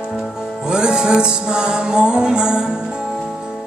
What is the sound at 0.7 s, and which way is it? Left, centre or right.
Music, centre.